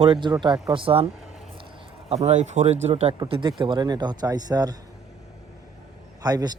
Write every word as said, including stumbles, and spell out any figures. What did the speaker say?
Four eight zero tractor চান, আপনারা এই four eight zero ট্র্যাক্টরটি দেখতে পারেন। এটা হচ্ছে আইসার ফাইভ।